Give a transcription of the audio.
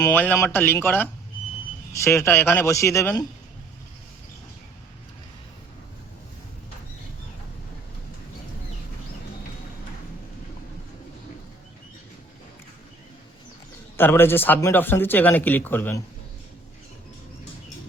Mobile নাম্বারটা link করা সেটা এখানে বসিয়ে দেবেন। তারপরে যে সাবমিট অপশান দিচ্ছে এখানে ক্লিক করবেন।